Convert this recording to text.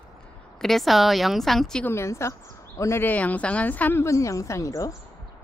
그래서 영상 찍으면서 오늘의 영상은 3분 영상으로.